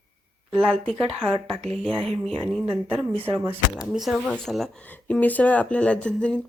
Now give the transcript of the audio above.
लाल तिखट, हळद टाकलेली आहे मी आणि नंतर मिसळ मसाला. मिसळ मसाला ही मिसळ आपल्याला झणझणीत.